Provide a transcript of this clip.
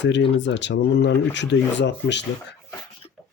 Serimizi açalım. Bunların üçü de 160'lık.